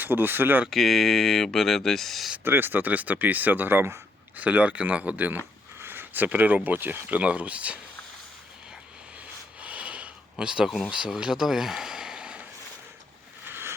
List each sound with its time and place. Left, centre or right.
0.0 s speech: right
0.7 s speech: centre
2.4 s speech: right
9.6 s a sound: centre
10.9 s speech: centre
13.4 s a sound: right